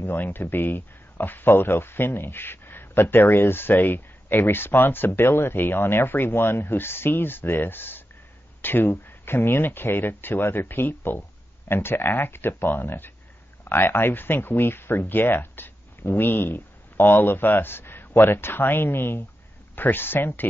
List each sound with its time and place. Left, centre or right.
0.0 s speech: left